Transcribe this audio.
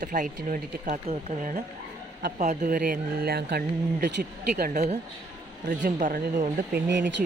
ഫ്ലൈറ്റിന് വേണ്ടിയിട്ട് കാത്തു നിൽക്കുന്നതാണ്. അപ്പോൾ അതുവരെ എല്ലാം കണ്ട് ചുറ്റി കണ്ടത് റിജും പറഞ്ഞതുകൊണ്ട് പിന്നെ ഇനി.